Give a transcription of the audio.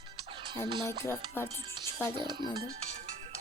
Yani Minecraft Part 3'ü çıkartmadım.